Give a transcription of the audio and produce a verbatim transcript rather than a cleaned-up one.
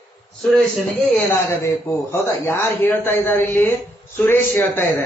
ಸುರೇಶನಿಗೆ ಏನಾಗಬೇಕು? ಹೌದಾ? ಯಾರು ಹೇಳ್ತಾ ಇದ್ದಾರೆ ಇಲ್ಲಿ? ಸುರೇಶ್ ಹೇಳ್ತಾ ಇದ್ದಾರೆ.